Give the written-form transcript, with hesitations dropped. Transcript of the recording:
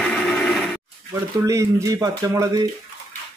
വെളുത്തുള്ളി, ഇഞ്ചി, പച്ചമുളക്.